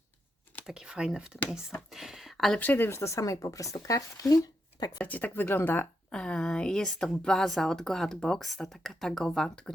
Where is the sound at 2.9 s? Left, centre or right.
Left.